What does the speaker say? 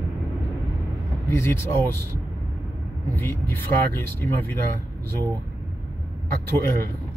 Wie sieht's aus? Die Frage ist immer wieder so aktuell.